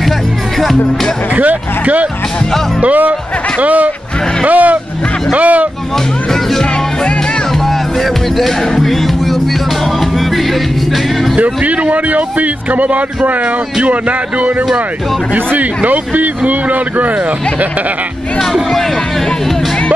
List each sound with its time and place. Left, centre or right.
1.3 s a man's voice: right
6.5 s speech: centre
11.3 s a man's voice: right
18.4 s speech: centre